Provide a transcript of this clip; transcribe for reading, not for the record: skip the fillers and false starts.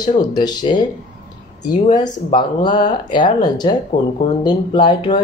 উদ্দেশ্যে ইউএস বাংলা এয়ারলাইন্সের কোন কোন দিন ফ্লাইট রয়েছে।